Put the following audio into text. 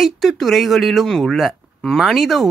அனைத்து துறைகளிலும் உள்ள மனித.